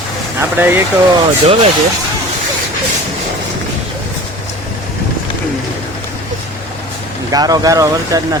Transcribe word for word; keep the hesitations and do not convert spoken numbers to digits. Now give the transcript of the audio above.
આપણે એક જોવે છે. ગારો ગારો વરસાદના.